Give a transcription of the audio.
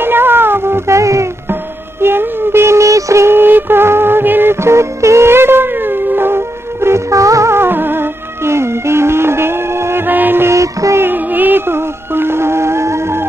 കിനാവുകൾ എന്തിനി ശ്രീകോവിൽ ചുറ്റിടുന്നു വൃഥാ, എന്തിനി ദേവനെ കൈകൂപ്പുന്നു.